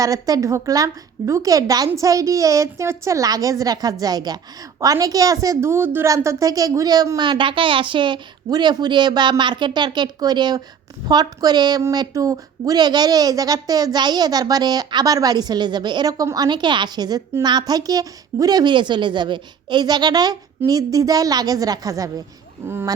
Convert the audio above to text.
বাজারেতে ঢুকলাম, ঢুকে ডান সাইডে এতে হচ্ছে লাগেজ রাখার জায়গা। অনেকে আছে দূর দূরান্ত থেকে ঘুরে ঢাকায় আসে, ঘুরে ফুরে বা মার্কেট টার্কেট করে ফট করে একটু ঘুরে গেড়ে এই জায়গাতে যাইয়ে তারপরে আবার বাড়ি চলে যাবে। এরকম অনেকে আসে যে না থাকে ঘুরে ফিরে চলে যাবে। এই জায়গাটায় নির্দ্বিধায় লাগেজ রাখা যাবে।